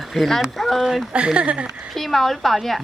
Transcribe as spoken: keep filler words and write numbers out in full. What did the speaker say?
ร้านเพลิน พี่เมาหรือเปล่าเนี่ย